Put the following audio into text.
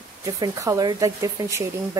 Different color, like different shading, but